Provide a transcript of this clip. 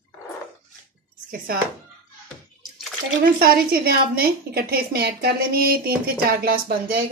इसके साथ तकरीबन सारी चीज़ें आपने इकट्ठे इसमें ऐड कर लेनी है। ये 3 से 4 ग्लास बन जाएगा।